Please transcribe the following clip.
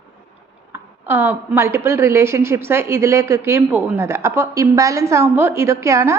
Multiple relationships ഇതിലേക്കൊക്കെയും പോകുന്നത്. അപ്പോൾ imbalance ആകുമ്പോൾ ഇതൊക്കെയാണ്.